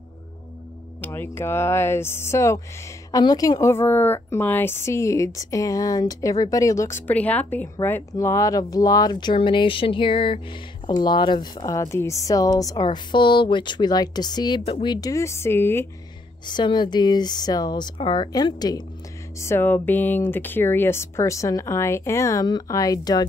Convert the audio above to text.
All right, guys, so I'm looking over my seeds and everybody looks pretty happy, right? A lot of germination here. A lot of these cells are full, which we like to see, but we do see some of these cells are empty. So being the curious person I am, I dug